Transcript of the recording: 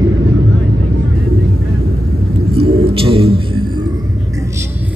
Your time here is.